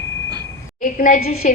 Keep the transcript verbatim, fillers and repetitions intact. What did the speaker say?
Eknathji Shinde.